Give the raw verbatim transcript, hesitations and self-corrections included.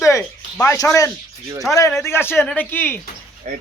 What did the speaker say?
ভাই সরেন। জি ভাই। সরেন, এদিকে আসেন। এটা কি?